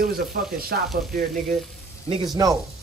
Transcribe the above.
It was a fucking shop up there, nigga. Niggas know.